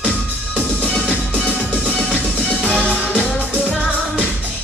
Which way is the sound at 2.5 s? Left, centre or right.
Left.